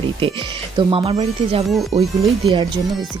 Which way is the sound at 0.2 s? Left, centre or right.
Centre.